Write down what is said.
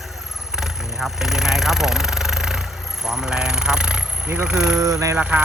นี่ครับเป็นยังไงครับผม ความแรงครับ นี่ก็คือในราคา